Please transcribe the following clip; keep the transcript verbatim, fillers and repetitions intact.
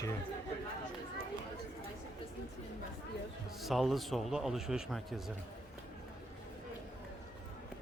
Sağlı sollu alışveriş merkezleri.